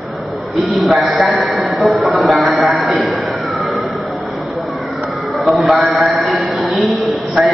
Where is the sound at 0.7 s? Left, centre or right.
Centre.